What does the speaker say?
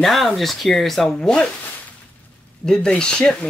Now I'm just curious on what did they ship me.